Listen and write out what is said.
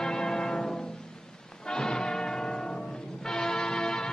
(no speech)